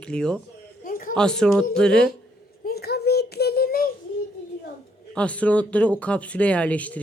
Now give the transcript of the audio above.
Bekliyor. Astronotları Ben kahvelerime giydiriyorum. Astronotları o kapsüle yerleştiriyor.